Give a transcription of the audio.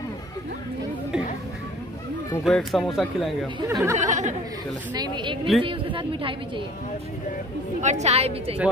तुमको एक समोसा खिलाएंगे हम। चलो। नहीं नहीं, एक नहीं चाहिए, उसके साथ मिठाई भी चाहिए और चाय भी चाहिए।